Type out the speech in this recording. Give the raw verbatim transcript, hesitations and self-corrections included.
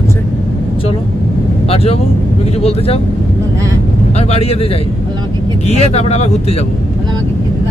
চলো আর্যবাবু, তুমি কিছু বলতে চাও? হ্যাঁ। আমি বাড়ি যেতে চাই, গিয়ে তারপরে আবার ঘুরতে যাবো।